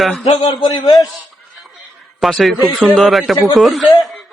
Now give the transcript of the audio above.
পরিবেশ, পাশে খুব সুন্দর একটা পুকুর।